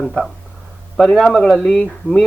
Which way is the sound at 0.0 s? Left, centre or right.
Centre.